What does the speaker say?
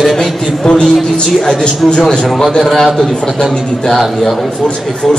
Elementi politici ad esclusione, se non vado errato, di Fratelli d'Italia o forse.